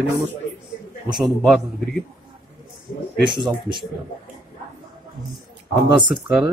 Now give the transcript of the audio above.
Болот. Ошонун баардыгы биригип 560 миллион. Андан сырткары.